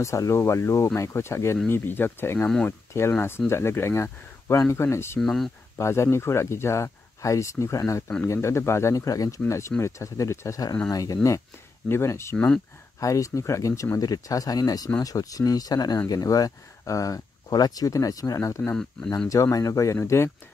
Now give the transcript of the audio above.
Salo walo maiko cha·gen, mi bijak cha·engamo, tel nasin jal·ik ra·enga. Uarangniko na·simang bajarniko ra·gija high risk-niko ra·na gita man·gen. Da·ode bajarniko ra·genchim na·simang 100-de 100 ra·na nangaigen ne. Indiba na·simang high risk-niko ra·genchim ong·ode 100-ni na·simang 70-sa ra·na nanggen. Ua 30-kode na·simang ra·na gita nangjawa, mainoba ianode.